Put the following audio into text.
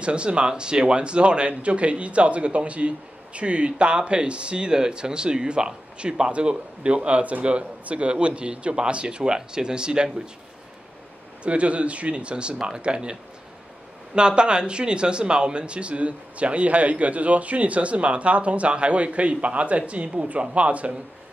程式码写完之后呢，你就可以依照这个东西去搭配 C 的程式语法，去把这个整个这个问题就把它写出来，写成 C language。这个就是虚拟程式码的概念。那当然，虚拟程式码我们其实讲义还有一个就是说，虚拟程式码它通常还会可以把它再进一步转化成。